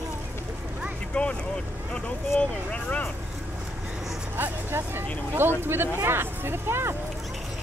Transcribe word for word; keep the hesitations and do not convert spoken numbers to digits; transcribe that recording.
Keep going. Oh, no, don't go over. Run around. Uh, Justin, go through the path. Through the path.